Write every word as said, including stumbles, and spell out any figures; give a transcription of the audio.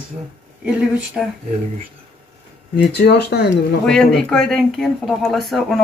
Ellik uchta. Ellik uchta. Necha yoshdan endi bunaqa? Bu endi ikki oydan keyin, xudo xohlasa, o'n.